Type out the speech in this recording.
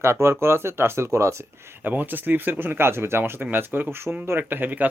Cutwork করা আছে, tassel করা আছে এবং হচ্ছে স্লিভসের পোর্শনে কাজ হবে, জামার সাথে ম্যাচ করে খুব সুন্দর একটা হেভি কাজ।